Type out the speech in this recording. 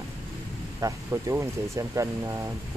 Rồi, cô chú anh chị xem kênh.